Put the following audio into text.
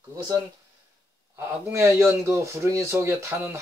그것은 아궁에 연 그 후릉이 속에 타는.